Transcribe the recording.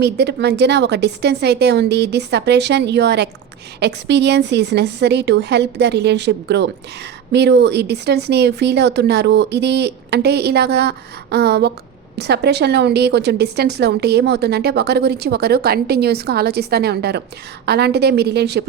మీ ఇద్దరి మధ్యన ఒక డిస్టెన్స్ అయితే ఉంది. This separation you are experience is necessary to help the relationship grow. మీరు ఈ డిస్టెన్స్ని ఫీల్ అవుతున్నారు. ఇది అంటే ఇలాగా ఒక సపరేషన్లో ఉండి కొంచెం డిస్టెన్స్లో ఉంటే ఏమవుతుందంటే ఒకరి గురించి ఒకరు కంటిన్యూస్గా ఆలోచిస్తూనే ఉంటారు. అలాంటిదే మీ రిలేషన్షిప్.